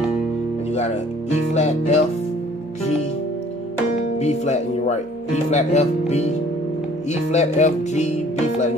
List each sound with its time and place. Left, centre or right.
1.5 s speech: left
4.2 s speech: left